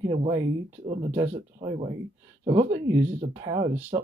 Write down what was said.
Away on the desert highway. So Robert uses the power to stop.